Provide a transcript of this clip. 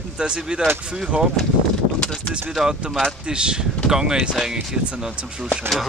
Dass ich wieder ein Gefühl habe und dass das wieder automatisch gegangen ist eigentlich jetzt dann zum Schluss schon. Ja.